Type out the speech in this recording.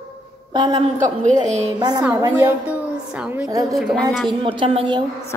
35 cộng với lại 35 là bao nhiêu? 64, 64 64 cộng 29, 100 bao nhiêu?